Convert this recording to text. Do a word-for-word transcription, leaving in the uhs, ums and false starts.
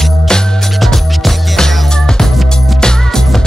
Check it out.